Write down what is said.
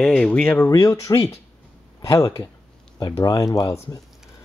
Hey, we have a real treat. Pelican by Brian Wildsmith.